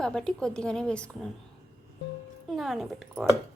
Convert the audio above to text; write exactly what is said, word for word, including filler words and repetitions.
కాబట్టి కొద్దిగానే వేసుకున్నాను. నానబెట్టుకోవాలి.